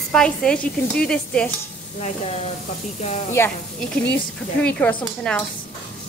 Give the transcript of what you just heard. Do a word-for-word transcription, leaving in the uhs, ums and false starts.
Spices, you can do this dish. Like a paprika. Yeah, you can use paprika or something else.